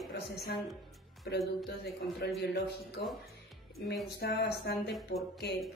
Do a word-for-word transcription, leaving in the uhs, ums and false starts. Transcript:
Procesan productos de control biológico. Me gustaba bastante, ¿por qué?